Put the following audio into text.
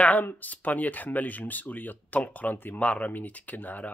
Nɛam, Spanya tḥemmel ij n lmes'uliya d tameqqrant di marra min itekken nhar-a